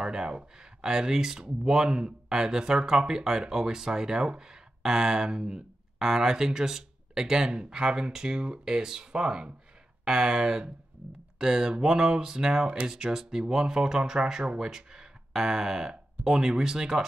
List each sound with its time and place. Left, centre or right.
0.0 s speech: centre
14.4 s speech: right